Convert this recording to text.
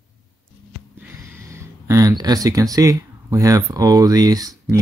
And as you can see, we have all these new